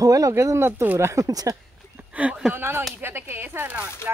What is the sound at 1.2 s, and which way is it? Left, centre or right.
Speech, right.